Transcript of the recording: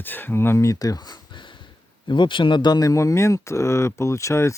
Намітив. І, в общем, на даний момент, получается,